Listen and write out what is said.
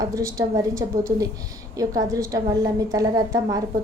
అదృష్టం వరించబోతుంది. ఈ యొక్క అదృష్టం వల్ల మీ తలరాత మారిపోతుంది.